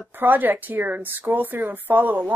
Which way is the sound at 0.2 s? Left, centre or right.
Right.